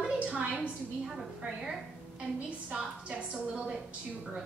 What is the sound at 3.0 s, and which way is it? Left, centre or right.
Speech, right.